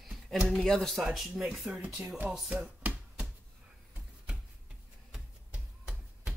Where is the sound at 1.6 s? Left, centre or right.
Right.